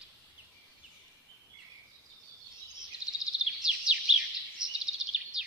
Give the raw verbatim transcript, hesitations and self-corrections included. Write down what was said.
(no speech)